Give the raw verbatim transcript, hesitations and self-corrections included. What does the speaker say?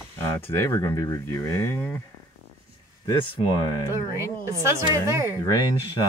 Uh, today we're going to be reviewing this one. The rain. It says right there. Rainshine.